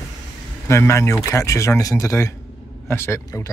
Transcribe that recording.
No manual catches or anything to do. That's it, all done.